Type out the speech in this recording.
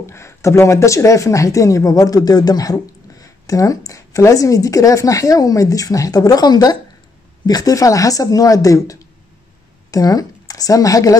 طب لو ما اداش قرايه في الناحيتين يبقى برضو الدايود ده محروق، تمام. فلازم يديك قرايه في ناحية وما يديش في ناحية. طب الرقم ده بيختلف على حسب نوع الدايود، تمام. بس اهم حاجة.